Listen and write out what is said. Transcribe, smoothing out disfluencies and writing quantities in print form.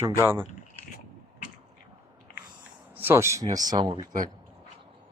Ciągany. Coś niesamowitego.